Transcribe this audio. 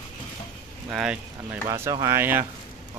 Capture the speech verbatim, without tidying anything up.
Đây, anh này ba sáu hai ha.